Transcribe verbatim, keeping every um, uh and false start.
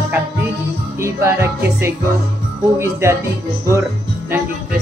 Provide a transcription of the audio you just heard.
Kati ibarat kesego wis dadi bubur nanging.